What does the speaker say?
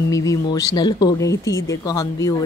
Mummy भी emotional हो गई थी, देखो हम भी हो।